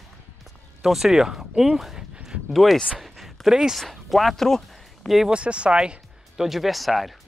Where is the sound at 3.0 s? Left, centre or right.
Centre.